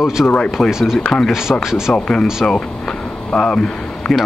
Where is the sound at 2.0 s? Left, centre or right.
Centre.